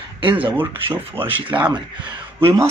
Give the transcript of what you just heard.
In the workshop، في ورشة العمل. We must.